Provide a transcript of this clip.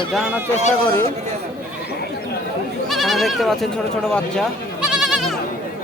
জানানোর চেষ্টা করি। এখানে দেখতে পাচ্ছেন ছোট ছোট বাচ্চা।